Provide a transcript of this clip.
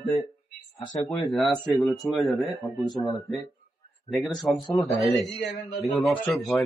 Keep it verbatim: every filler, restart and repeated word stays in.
আশা করি যা আছে এগুলো চলে যাবে অল্প কিছু মধ্যে। এটা কিন্তু সম্পূর্ণ ডাইরেক্ট, এগুলো নষ্টের ভয়।